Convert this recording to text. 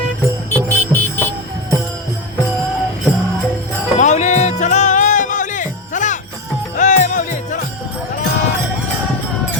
माऊली चला, अय माऊली चला, अय माऊली चला चला.